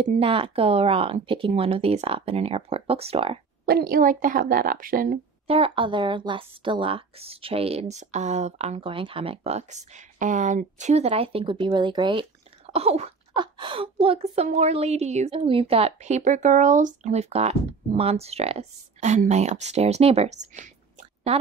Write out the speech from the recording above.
Could not go wrong picking one of these up in an airport bookstore. Wouldn't you like to have that option? There are other less deluxe trades of ongoing comic books, and two that I think would be really great. Oh, look, some more ladies. We've got Paper Girls and we've got Monstress and my upstairs neighbors. Not